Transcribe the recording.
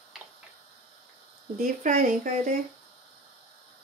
Deep fry नहीं कर रहे।